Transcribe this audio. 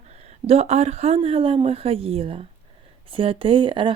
До Архангела Михаїла. Святий.